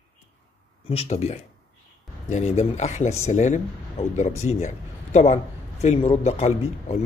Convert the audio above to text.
مش طبيعي يعني، ده من أحلى السلالم أو الدرابزين يعني. طبعا فيلم رد قلبي أو.